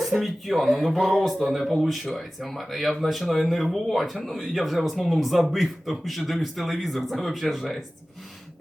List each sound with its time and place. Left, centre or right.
0.0 s speech: centre